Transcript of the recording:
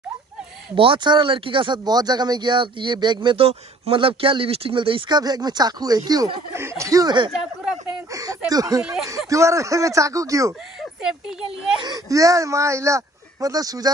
बहुत सारा लड़की का साथ बहुत जगह में गया, ये बैग में तो मतलब क्या लिपस्टिक मिलता है, इसका बैग में चाकू है, क्यों क्यों है? चाकू रखते हैं खुद को सेफ्टी के लिए। तुम्हारे बैग में चाकू क्यों? सेफ्टी के लिए। ये माइला मतलब सुजा।